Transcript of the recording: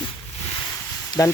Dan.